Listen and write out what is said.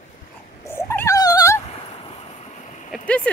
If this